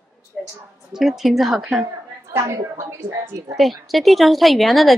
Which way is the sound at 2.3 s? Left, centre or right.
Right.